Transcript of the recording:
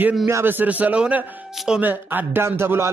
የሚያበስር ስለሆነ ጾመ አዳም ተብሏል።